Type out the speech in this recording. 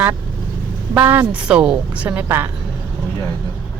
ด บ้านโศกใช่ไหมปะ เขาใหญ่ครับ